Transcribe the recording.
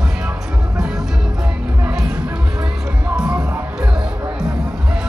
To the band, to the thank you man. They were crazy laws like Billy Graham.